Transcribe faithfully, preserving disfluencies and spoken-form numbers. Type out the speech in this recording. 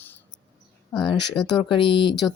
আর তরকারি যত।